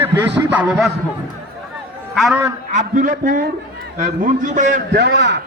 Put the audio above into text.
বেশি ভালোবাসবো, কারণ আব্দুল্লাহপুর মঞ্জু ভাইয়ের দেওয়া।